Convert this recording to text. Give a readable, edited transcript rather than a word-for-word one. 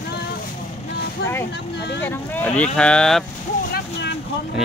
สวัสดีค่ะน้องเมฆ สวัสดีครับ ผู้รับงานของ